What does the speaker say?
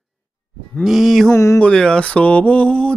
日本語で遊ぼう。